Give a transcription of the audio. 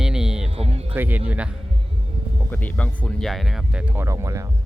นี่ผมเคยเห็นอยู่นะ ปกติบังฝุ่นใหญ่นะครับ แต่ถอดออกหมดแล้ว